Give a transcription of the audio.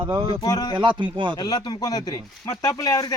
ಅದು ಎಲ್ಲ ತುಂಬ್ಕೊಂಡ್. ಎಲ್ಲಾ ತುಂಬ್ಕೊಂಡೈತ್ರಿ. ಮತ್ತ್ ತಪ್ಪಲ ಯಾವ ರೀತಿ?